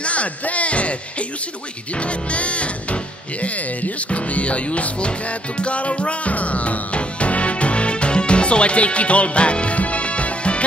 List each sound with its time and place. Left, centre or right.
0.0 s music: left
2.0 s speech: left
5.6 s music: left